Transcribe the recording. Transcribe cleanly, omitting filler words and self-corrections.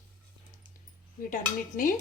వీటన్నిటిని.